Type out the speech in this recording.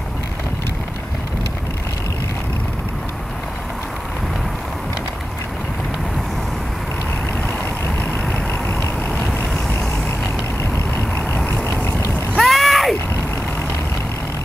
Hey!